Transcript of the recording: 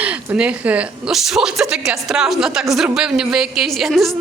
В них, ну що це таке страшно так зробив, ніби якийсь, я не знаю.